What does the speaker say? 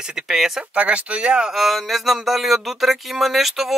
10:50. Така што ја не знам дали од утре ќе има нешто во